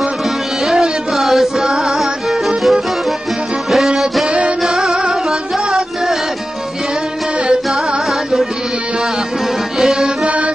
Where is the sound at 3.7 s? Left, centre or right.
Centre.